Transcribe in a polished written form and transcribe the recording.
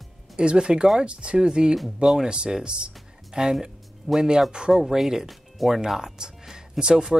is with regards to the bonuses and when they are prorated or not. And so, for